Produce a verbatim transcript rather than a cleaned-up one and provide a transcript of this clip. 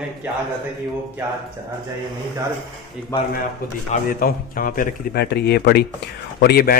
क्या जाता है कि वो क्या चार्ज है या नहीं चार्ज। एक बार मैं आपको दिखा देता हूँ। यहाँ पे रखी थी बैटरी, ये पड़ी, और ये।